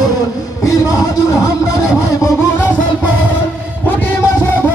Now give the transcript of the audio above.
বীর বাহাদুর হামদারে ভাই বগুড়া সলপন। পুটি মাসে।